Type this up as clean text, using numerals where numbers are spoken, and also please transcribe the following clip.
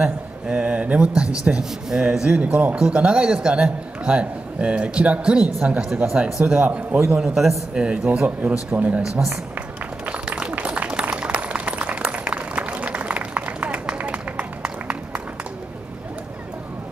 ね、眠ったりして、自由にこの空間長いですからね、はい、気楽に参加してください。それではお祈りの歌です。どうぞよろしくお願いします。